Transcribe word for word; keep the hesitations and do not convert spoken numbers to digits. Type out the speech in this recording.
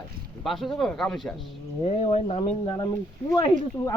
বাসে তো কামি শেষ। এ ওই নামিল না নামিল তুই আহি দিছো।